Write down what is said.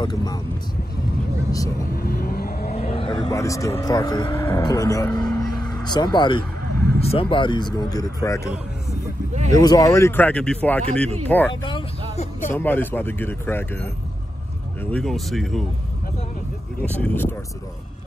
Fucking mountains. So everybody's still parking, pulling up. Somebody's gonna get it cracking. It was already cracking before I can even park. Somebody's about to get it cracking, and we're gonna see who. We're gonna see who starts it off.